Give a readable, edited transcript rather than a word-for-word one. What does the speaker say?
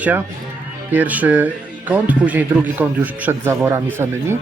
Pierwszy kąt, później drugi kąt już przed zaworami samymi.